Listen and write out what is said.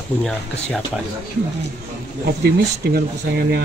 Punya kesiapan. Optimis dengan persaingan yang